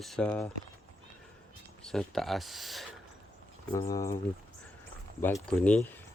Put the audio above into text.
Sa taas ng balcony.